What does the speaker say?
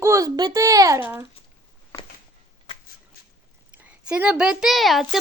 Якогось БТРа. Це не БТ, а це.